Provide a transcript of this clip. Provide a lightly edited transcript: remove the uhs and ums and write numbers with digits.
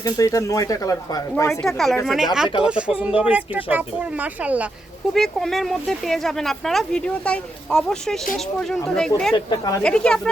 কিন্তু এটা 9টা colour. 9টা colour, মানে এত সুন্দর একটা কাপড় মাশাআল্লাহ, খুবই কমের মধ্যে পেয়ে যাবেন আপনারা। ভিডিও তাই অবশ্যই শেষ পর্যন্ত দেখবেন। এটা কি আপনার?